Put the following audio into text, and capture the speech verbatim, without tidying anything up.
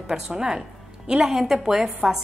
Personal y la gente puede fácilmente.